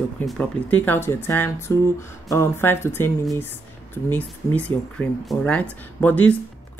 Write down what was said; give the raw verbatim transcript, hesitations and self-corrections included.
Your cream properly. Take out your time to um five to ten minutes to mix mix your cream. All right, but this.